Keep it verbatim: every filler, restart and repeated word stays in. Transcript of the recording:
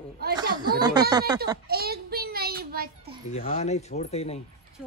अच्छा, गोवा में तो एक भी नहीं बचता। यहाँ नहीं छोड़ते ही नहीं।